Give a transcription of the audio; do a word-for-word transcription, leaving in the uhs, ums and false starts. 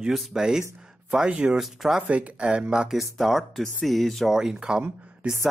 User base, find your traffic and market start to see your income. Decide.